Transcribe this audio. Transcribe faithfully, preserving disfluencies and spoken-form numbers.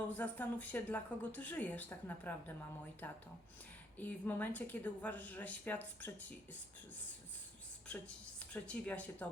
Zastanów się, dla kogo ty żyjesz tak naprawdę, mamo i tato. I w momencie, kiedy uważasz, że świat sprzeci- sprzeci- sprzeciwia się tobie,